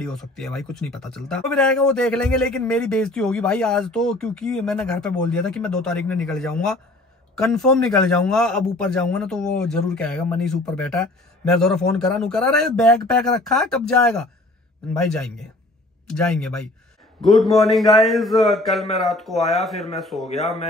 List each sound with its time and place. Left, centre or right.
0.0 s a man's voice: centre
20.3 s speech: centre